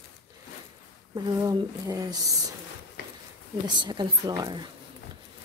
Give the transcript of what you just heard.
My room is in the second floor.